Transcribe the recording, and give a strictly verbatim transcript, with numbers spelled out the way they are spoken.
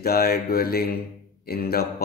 Thy dwelling in the